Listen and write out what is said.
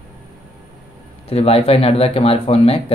तो wifi network हमारे phone में।